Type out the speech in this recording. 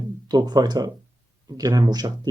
Dogfight'a gelen bir uçak değil.